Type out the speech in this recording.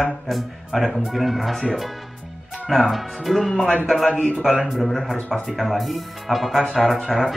Dan ada kemungkinan berhasil. Nah, sebelum mengajukan lagi itu kalian benar-benar harus pastikan lagi apakah syarat-syarat.